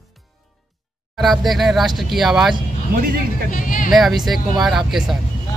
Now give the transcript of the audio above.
आप देख रहे हैं राष्ट्र की आवाज़, मोदी जी, मैं अभिषेक कुमार आपके साथ।